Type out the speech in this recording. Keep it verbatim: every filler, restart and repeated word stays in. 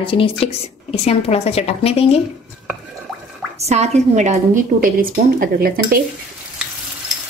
दालचीनी स्टिक्स, इसे हम थोड़ा सा चटकने देंगे। साथ ही इसमें मैं डाल दूंगी to table spoon अदरक लहसुन पेस्ट।